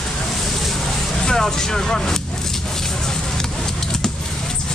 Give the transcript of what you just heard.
最后一箱的款。